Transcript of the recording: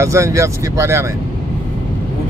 Казань, Вятские Поляны.